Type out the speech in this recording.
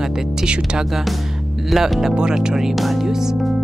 At the TissueTagger laboratory values.